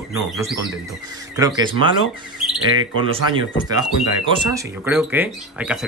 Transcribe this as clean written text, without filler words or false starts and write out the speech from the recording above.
No, no estoy contento. Creo que es malo. Con los años pues te das cuenta de cosas y yo creo que hay que hacer.